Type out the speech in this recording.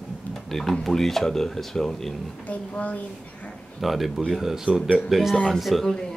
They do bully each other as well in. They bullied her. They bully her. So that is the answer. Bully.